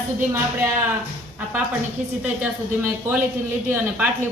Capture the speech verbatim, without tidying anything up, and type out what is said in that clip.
સુધીમાં આપણે આ આ પાપડની ખીસી થઈ ત્યાં સુધીમાં એક પોલિથીન લીધી અને પાટલી.